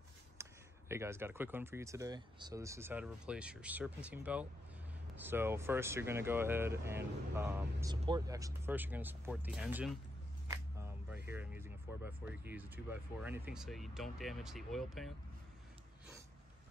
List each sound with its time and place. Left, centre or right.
0.4 s speech: centre